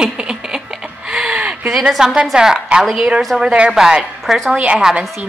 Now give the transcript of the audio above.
Because you know, sometimes there are alligators over there, but personally I haven't seen